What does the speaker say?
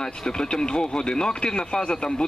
Протягом 2 годин. Ну, активна фаза там буде.